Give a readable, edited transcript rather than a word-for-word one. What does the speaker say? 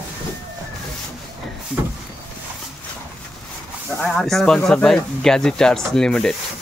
Sponsor by Gadgeters Limited.